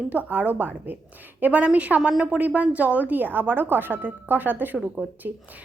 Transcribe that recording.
কিন্তু আরও বাড়বে। এবার আমি সামান্য পরিমাণ জল দিয়ে আবারও কষাতে কষাতে শুরু করছি।